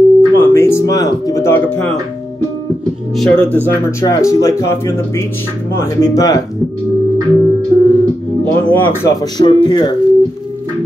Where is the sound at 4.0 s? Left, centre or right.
Centre.